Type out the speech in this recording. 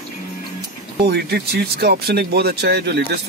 तो heated seats का option एक बहुत अच्छा है जो लेटेस्ट।